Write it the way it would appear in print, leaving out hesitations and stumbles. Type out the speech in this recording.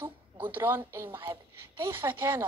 جدران المعابد. كيف كان؟